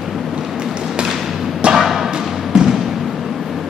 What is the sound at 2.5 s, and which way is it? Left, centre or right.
Basketball bounce, centre.